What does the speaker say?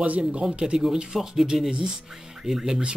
Troisième grande catégorie, force de Genesis, et la mission.